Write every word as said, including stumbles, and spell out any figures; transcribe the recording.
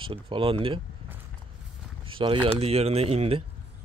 Falan diye. Kuşlar geldi yerine indi.